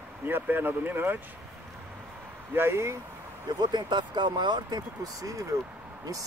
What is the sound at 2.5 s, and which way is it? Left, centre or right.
Speech, right.